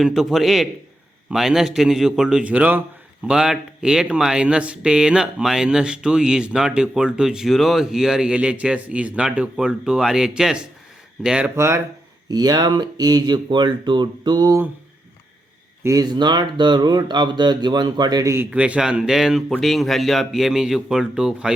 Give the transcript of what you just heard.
Into 4, 8 minus 10 is equal to 0, but 8 minus 10 minus 2 is not equal to 0. Here LHS is not equal to RHS. Therefore, m is equal to 2 is not the root of the given quadratic equation. Then putting value of m is equal to 5.